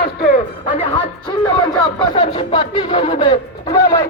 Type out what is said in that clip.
असतो आणि हा चिन्ह म्हणजे आप्पासाहेबची पाटी घेऊन उभे. तुम्हाला माहिती.